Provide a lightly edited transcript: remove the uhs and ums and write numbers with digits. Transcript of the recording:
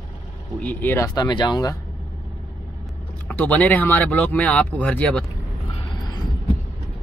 ये रास्ता में जाऊंगा। तो बने रहे हमारे ब्लॉग में, आपको घरजिया।